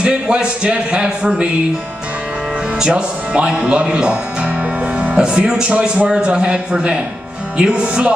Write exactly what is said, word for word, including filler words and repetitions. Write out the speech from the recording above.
Did WestJet have for me? Just my bloody luck. A few choice words I had for them. You fly.